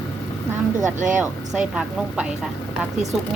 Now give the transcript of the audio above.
น้ำเดือดแล้วใส่ผักลงไปค่ะ ผักที่สุก